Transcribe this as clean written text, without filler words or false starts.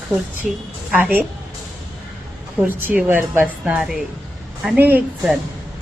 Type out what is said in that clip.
खुर्ची आहे, खुर्चीवर बसणारे अनेक जण.